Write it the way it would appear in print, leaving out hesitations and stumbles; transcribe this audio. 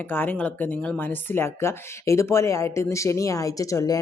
കാര്യങ്ങളൊക്കെ നിങ്ങൾ മനസ്സിലാക്കുക. ഇതുപോലെയായിട്ട് ഇന്ന് ശനിയാഴ്ച ചൊല്ലേണ്ട.